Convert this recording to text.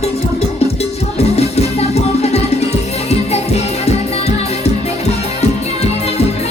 ชอบเลยชอบเลยแต่พอขนาดนี้เซ็กซี่ขนาดนั้นไม่ต้องบรรยาย